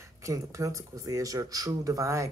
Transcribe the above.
King of Pentacles is, your true divine.